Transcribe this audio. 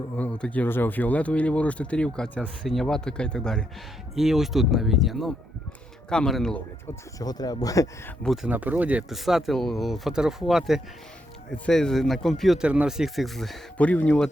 Такий рожево-фіолетовий ліворуч тетерівка, а ця синява така і так далі. І ось тут навіть є. Ну, камери не ловлять. От чого треба бути на природі, писати, фотографувати це на комп'ютер, на всіх цих порівнювати.